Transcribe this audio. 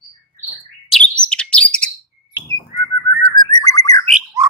(no speech)